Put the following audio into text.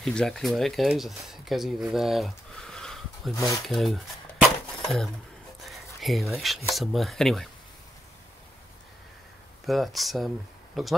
Exactly where it goes. It goes either there or it might go here actually somewhere. Anyway, but that's looks nice.